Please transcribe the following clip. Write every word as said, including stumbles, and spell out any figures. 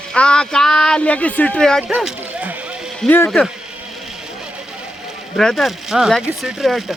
ಆ ಕಾ leg straight neat brother. Leg straight.